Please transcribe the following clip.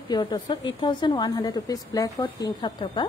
পিয়ৰ টচৰ, 8100 rupees, ব্লেকত pink half থকা।